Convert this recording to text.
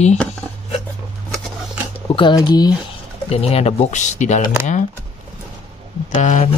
Buka lagi, dan ini ada box di dalamnya. Bentar.